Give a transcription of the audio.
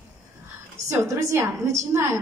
Все, друзья, начинаем.